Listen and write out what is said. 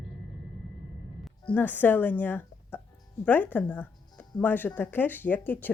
Населення Брайтона майже таке ж, як і.